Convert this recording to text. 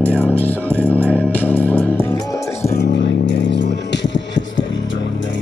Down just a little, had love for a nigga, but they steady playing games with a nigga. Steady throwing.